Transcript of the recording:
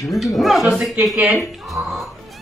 We're not supposed to kick in.